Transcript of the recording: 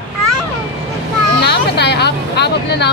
नाम बताएं आप अपना नाम।